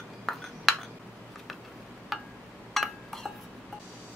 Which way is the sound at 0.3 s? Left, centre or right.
Centre.